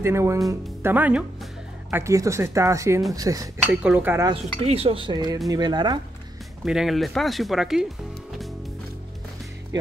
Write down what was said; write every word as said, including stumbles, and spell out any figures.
Tiene buen tamaño. Aquí esto se está haciendo, se, se colocará sus pisos, se nivelará. Miren el espacio por aquí. Y